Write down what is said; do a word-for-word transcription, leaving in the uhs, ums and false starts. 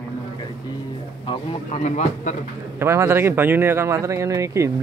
Kayak iki. Aku mau kangen water. Coba water iki banyune kan water ngene iki.